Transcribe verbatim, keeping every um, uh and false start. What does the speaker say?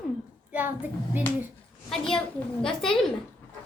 Yazdık bir bir. Hadi ya, göstereyim mi?